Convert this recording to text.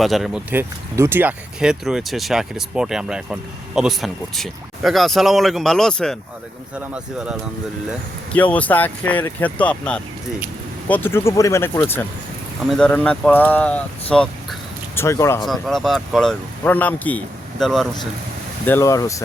বাজারের মধ্যে দুটি আখ ক্ষেত রয়েছে, সে আখের স্পটে আমরা এখন অবস্থান করছি। কাকা আসসালামু আলাইকুম, ভালো আছেন? ওয়ালাইকুম সালাম, আছি ভালো আলহামদুলিল্লাহ। কি অবস্থা আখের ক্ষেত তো আপনার? জি। কতটুকু পরিমাণে করেছেন? আমি ধরেন না কড়া ছক। 6 কড়া হবে। 6 কড়া বা 8 কড়া হইব। আপনার নাম কি? দেলোয়ার হোসেন। দেলোয়ার হোসেন।